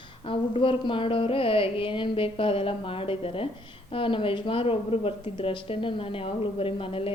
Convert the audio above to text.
ಆ wood work ಮಾಡೋರೆ ಏನೇನು ಬೇಕೋ ಅದೆಲ್ಲ ಮಾಡಿದ್ದಾರೆ. ನಮ್ಮ ಯಜಮಾನ್ರು ಒಬ್ಬರು ಬರ್ತಿದ್ರು ಅಷ್ಟೇ. ನಾನು ಯಾವಾಗಲೂ ಬರೀ ಮನೇಲೇ.